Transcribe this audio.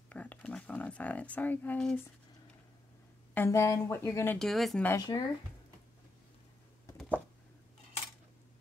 Forgot to put my phone on silent. Sorry, guys. And then what you're gonna do is measure.